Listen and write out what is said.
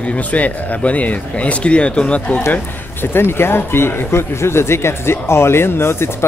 Je me suis abonné, inscrit à un tournoi de poker. C'est amical, puis écoute, juste de dire, quand tu dis all-in, là, tu